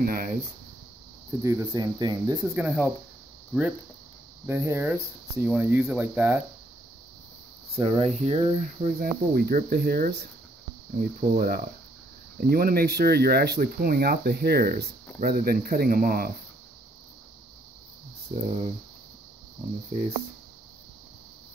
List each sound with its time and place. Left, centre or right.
0.0 s speech: right
1.4 s speech: centre
2.4 s speech: centre
4.5 s speech: centre
7.7 s speech: right
18.3 s speech: right